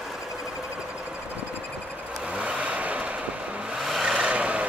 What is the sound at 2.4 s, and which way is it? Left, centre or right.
Vehicle, right.